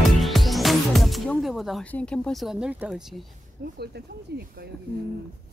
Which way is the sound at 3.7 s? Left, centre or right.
Right.